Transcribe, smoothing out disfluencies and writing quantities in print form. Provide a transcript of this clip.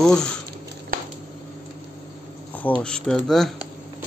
Xo'sh, bu yerda.